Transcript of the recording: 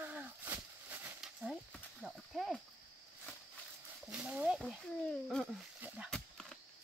Đấy, giỏi thế. Thấy măng ấy nhỉ. Ừ, đâu.